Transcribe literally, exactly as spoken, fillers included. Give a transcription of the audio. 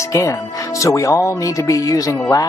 Skin, so we all need to be using